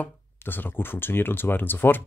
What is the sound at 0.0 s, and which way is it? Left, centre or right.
Speech, left.